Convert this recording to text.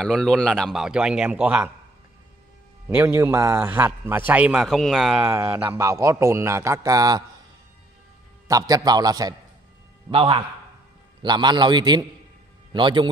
Luôn luôn là đảm bảo cho anh em có hàng. Nếu như mà hạt mà xay mà không đảm bảo có trộn các tạp chất vào là sẽ bao hàng, làm ăn là uy tín. Nói chung.